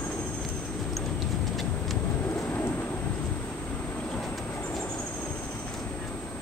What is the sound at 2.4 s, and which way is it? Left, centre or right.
Thunder, left.